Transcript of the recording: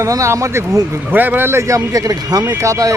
না না, আমার যে ঘোরায় বেড়ালে যে আমি যে একটা ঘামে কাদায়।